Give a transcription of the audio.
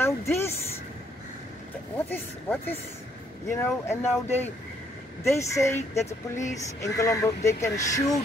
Now this, what is, you know, and now they say that the police in Colombo, they can shoot.